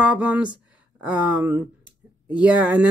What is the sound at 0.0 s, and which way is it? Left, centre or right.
A man's voice, centre.